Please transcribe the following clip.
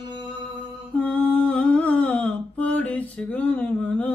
ପଡ଼ିଛି।